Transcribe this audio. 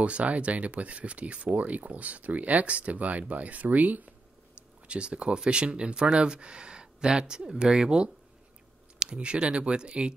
Both sides, I end up with 54 equals 3x. Divide by 3, which is the coefficient in front of that variable, and you should end up with 8.